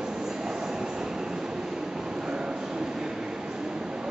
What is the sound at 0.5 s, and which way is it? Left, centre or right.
Train, centre.